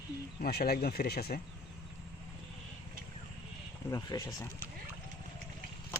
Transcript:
মাশাআল্লাহ, একদম ফ্রেশ আছে, একদম ফ্রেশ আছে।